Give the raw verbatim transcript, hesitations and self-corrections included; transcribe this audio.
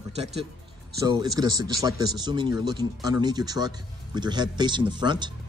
Protect it. So it's gonna sit just like this, assuming you're looking underneath your truck with your head facing the front.